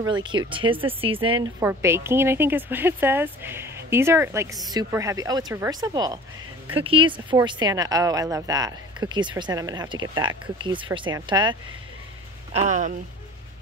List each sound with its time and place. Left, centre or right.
0.0 s speech: centre
1.6 s speech: centre
12.5 s speech: right